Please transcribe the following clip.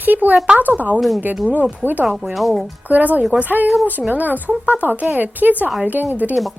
피부에 빠져나오는 게 눈으로 보이더라고요. 그래서 이걸 사용해보시면 손바닥에 피지 알갱이들이 막